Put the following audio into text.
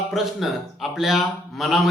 प्रश्न आपल्या मनामध्ये.